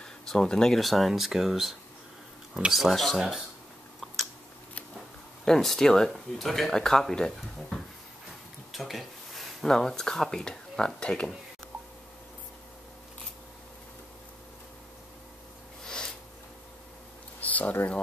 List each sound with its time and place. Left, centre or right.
0.0 s speech: centre
5.4 s speech: centre
15.8 s sniff: centre
17.4 s a sound: left